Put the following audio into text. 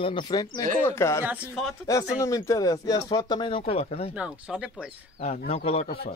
Lá na frente nem colocaram. E as fotos também. Essa não me interessa. E as fotos também não coloca, né? Não, só depois. Ah, não coloca foto.